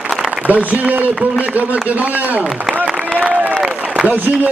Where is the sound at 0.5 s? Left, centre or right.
Right.